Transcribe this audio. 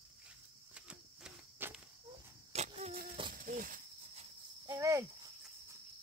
Đi. Nhanh lên.